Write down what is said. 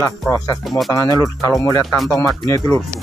Proses pemotongannya lur, kalau mau lihat kantong madunya itu lur.